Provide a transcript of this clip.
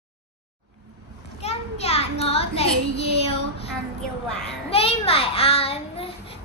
今日我哋要玩眯埋眼。